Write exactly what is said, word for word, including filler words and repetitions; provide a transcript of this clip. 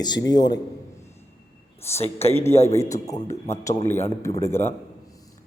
சிமியோனை கைதியாய் வைத்துக்கொண்டு மற்றவர்களை அனுப்பிவிடுகிறான்.